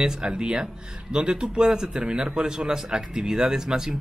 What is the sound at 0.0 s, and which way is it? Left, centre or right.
Speech, centre.